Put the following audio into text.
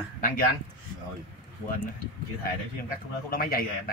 Đăng chưa anh? Rồi. Quên chữ thề để em cắt khúc đó mấy giây rồi anh.